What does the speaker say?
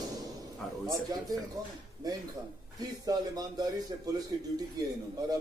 और आप जानते हैं कौन है? नईम खान। 30 साल ईमानदारी से पुलिस की ड्यूटी की है इन्होंने और।